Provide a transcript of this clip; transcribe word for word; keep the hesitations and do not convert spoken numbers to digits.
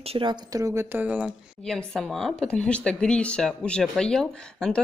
Вчера, которую готовила. Ем сама, потому что Гриша уже поел. Антон.